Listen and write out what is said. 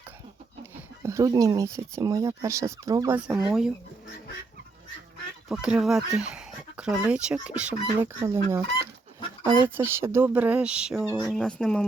В грудні місяці моя перша спроба зимою покривати кроличок і щоб були кроленятка. Але це ще добре, що у нас нема.